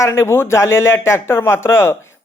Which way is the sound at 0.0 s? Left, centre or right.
Left.